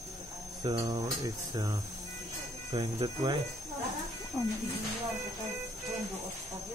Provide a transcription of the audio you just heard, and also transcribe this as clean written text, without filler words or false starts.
So it's going that way.